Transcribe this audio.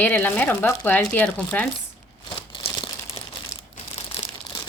எல்லாமே ரொம்ப குவாலிட்டியாக இருக்கும் ஃப்ரெண்ட்ஸ்.